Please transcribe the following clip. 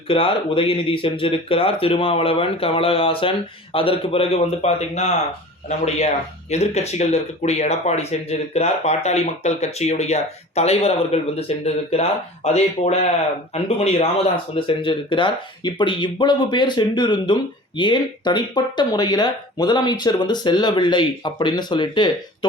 இருக்கிறார், உதயநிதி சென்றிருக்கிறார், திருமாவளவன், கமலஹாசன், அதற்கு பிறகு வந்து பார்த்தீங்கன்னா நம்முடைய எதிர்க்கட்சிகள் இருக்கக்கூடிய எடப்பாடி சென்றிருக்கிறார், பாட்டாளி மக்கள் கட்சியுடைய தலைவர் அவர்கள் வந்து சென்றிருக்கிறார், அதே போல அன்புமணி ராமதாஸ் வந்து சென்றிருக்கிறார். இப்படி இவ்வளவு பேர் சென்றிருந்தும் ஏன் தனிப்பட்ட முறையில முதலமைச்சர் வந்து செல்லவில்லை அப்படின்னு சொல்லிட்டு.